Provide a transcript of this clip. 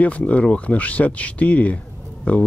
Во-первых, на 64.